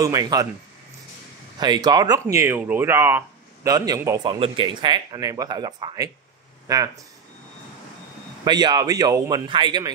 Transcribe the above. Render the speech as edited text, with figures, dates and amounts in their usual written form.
Màn hình thì có rất nhiều rủi ro đến những bộ phận linh kiện khác anh em có thể gặp phải. Bây giờ ví dụ mình thay cái màn